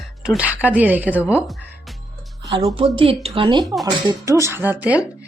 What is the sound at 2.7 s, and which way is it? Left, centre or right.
Speech, right.